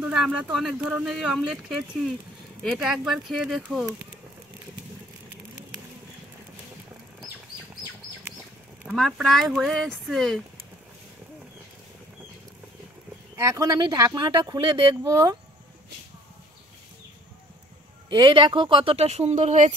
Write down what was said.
বন্ধুরা, আমরা তো অনেক ধরনেরই অমলেট খেয়েছি, এটা একবার খেয়ে দেখো। আমার প্রায় হয়ে এসছে। এখন আমি ঢাকনাটা খুলে দেখব। এই দেখো কতটা সুন্দর হয়েছে।